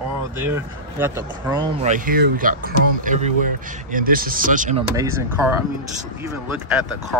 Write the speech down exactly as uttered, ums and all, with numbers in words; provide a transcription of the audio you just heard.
All there. We got the chrome right here. We got chrome everywhere, and this is such an amazing car. I mean, just even look at the car.